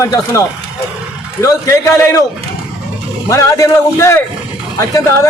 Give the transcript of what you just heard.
చేస్తున్నాం. ఈరోజు కేకే లైను మన ఆధీనంలో ఉంటే అత్యంత ఆదాయం.